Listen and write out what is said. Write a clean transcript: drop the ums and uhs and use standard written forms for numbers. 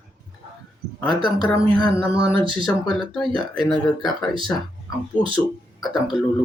At ang karamihan ng mga nagsisampalataya ay nagkakaisa ang puso at ang kaluluwa.